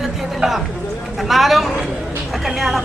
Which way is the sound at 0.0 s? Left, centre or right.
Centre.